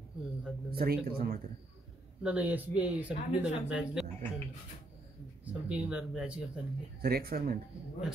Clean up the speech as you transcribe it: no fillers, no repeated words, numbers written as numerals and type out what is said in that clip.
15. Sir, ಏನು ಕೆಲಸ ಮಾಡ್ತೀರಾ? ನಾನು SBI Sampige Nagar ಬ್ರಾಂಚ್ನಾಗ, ಸಂಪಿಗೆ ನಗರ ಬ್ರಾಂಚಿಗೆ ಇರ್ತಾನೆ ಇಲ್ಲಿ. Sir, X army?